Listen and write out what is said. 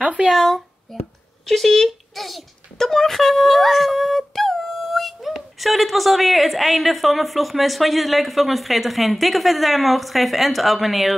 Hou van jou. Ja. Tjussie. Tot morgen. Doei. Zo, dit was alweer het einde van mijn vlogmas. Vond je het een leuke vlogmas? Vergeet dan geen dikke vette duim omhoog te geven en te abonneren.